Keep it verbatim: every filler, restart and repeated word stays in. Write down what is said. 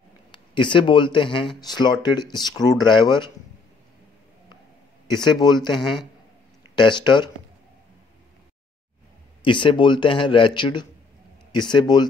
इसे बोलते हैं slotted screw driver, इसे बोलते हैं टेस्टर, इसे बोलते हैं रैचेट, इसे बोलते।